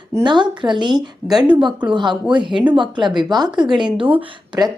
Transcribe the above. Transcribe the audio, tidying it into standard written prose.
4ರಲ್ಲಿ ಗಂಡು ಮಕ್ಕಳು ಹಾಗೂ ಹೆಣ್ಣು ಮಕ್ಕಳ ವಿಭಾಗಗಳೆಂದು.